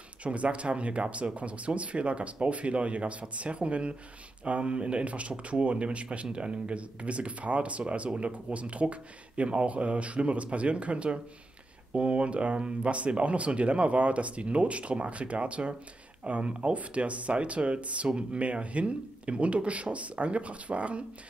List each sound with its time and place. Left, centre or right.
0.2 s speech: right